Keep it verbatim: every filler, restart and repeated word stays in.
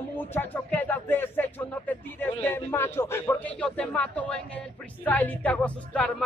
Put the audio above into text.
Muchacho, quedas deshecho, no te tires de macho, porque yo te mato en el freestyle y te hago asustar más.